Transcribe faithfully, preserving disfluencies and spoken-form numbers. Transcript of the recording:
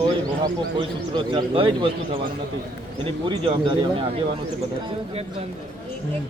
કોઈ હોહાપો, કોઈ સૂત્રોચ્ચાર, કઈ જ વસ્તુ થવાનું નથી. એની પૂરી જવાબદારી અમે આગેવાનો છે બધા છે.